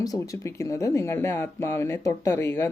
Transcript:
സൂചിപ്പിക്കുന്നത് നിങ്ങളുടെ ആത്മാവിനെ തൊട്ടറിയുക.